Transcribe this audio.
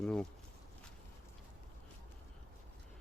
No.